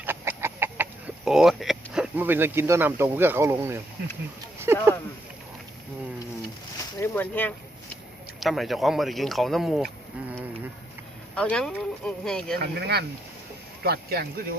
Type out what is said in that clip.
โอ้ย มันเป็นตะกินต้นน้ำตรงเพื่อเขาลงเนี่ย แล้ว อืม เฮ้ยเหมือนแห้ง ทำไมเจ้าของมาได้กินเขาวน้ำมู เอายังให้กัน คันเป็นงานจอดแจ้งคือสิ